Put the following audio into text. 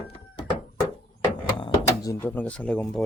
ইঞ্জিনটো আপোনালোকে চালে গম পাব।